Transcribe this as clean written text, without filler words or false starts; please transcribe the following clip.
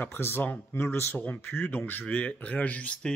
À présent ne le seront plus, donc je vais réajuster.